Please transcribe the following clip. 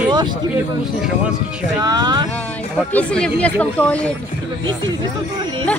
Попили вкусный шаманский чай. Да. И пописали в местном туалете. Пописали в местном туалете.